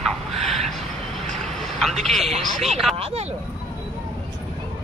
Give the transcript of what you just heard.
అందుకే పాదాలు.